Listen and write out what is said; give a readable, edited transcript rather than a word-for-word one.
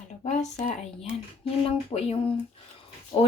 Kalabasa, ayan. Yan lang po yung